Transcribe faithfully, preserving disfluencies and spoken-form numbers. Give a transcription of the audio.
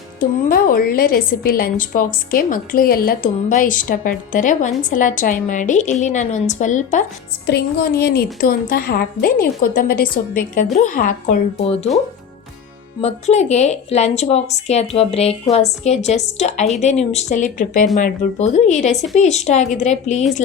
ತುಂಬ ಒಳ್ಳೆ recipe lunch ಬಾಕ್ಸ್ಗೆ ಮಕ್ಕಳಿಗೆಲ್ಲ ತುಂಬ ಇಷ್ಟಪಡ್ತಾರೆ. ಒಂದು ಸಲ ಟ್ರೈ ಮಾಡಿ. ಇಲ್ಲಿ ನಾನು ಒಂದು ಸ್ವಲ್ಪ ಸ್ಪ್ರಿಂಗ್ ಆನಿಯನ್ ಇತ್ತು ಅಂತ ಹಾಕಿದೆ. ನೀವು ಕೊತ್ತಂಬರಿ ಸೊಪ್ಪು ಬೇಕಾದರೂ ಹಾಕ್ಕೊಳ್ಬೋದು. ಮಕ್ಕಳಿಗೆ ಲಂಚ್ ಬಾಕ್ಸ್ಗೆ ಅಥವಾ ಬ್ರೇಕ್ಫಾಸ್ಟ್ಗೆ ಜಸ್ಟ್ ಐದೇ ನಿಮಿಷದಲ್ಲಿ ಪ್ರಿಪೇರ್ ಮಾಡಿಬಿಡ್ಬೋದು. ಈ ರೆಸಿಪಿ ಇಷ್ಟ ಆಗಿದರೆ ಪ್ಲೀಸ್.